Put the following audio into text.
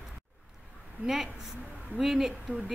Next, we need to